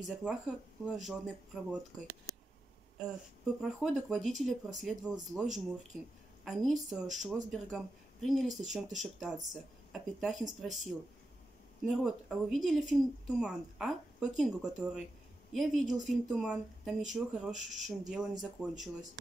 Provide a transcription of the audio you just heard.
И запахло жженой проводкой. По проходу к водителю проследовал злой Жмуркин. Они со Шлосбергом принялись о чем-то шептаться, а Петахин спросил: «Народ, а вы видели фильм «Туман», а? По Кингу который?» «Я видел фильм «Туман», там ничего хорошим дело не закончилось».